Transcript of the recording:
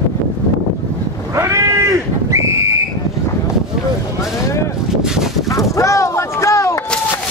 Ready! Let's go, let's go!